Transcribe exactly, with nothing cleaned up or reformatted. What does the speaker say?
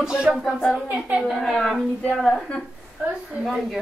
T-shirt pantalon un peu euh, militaire là. Mangue.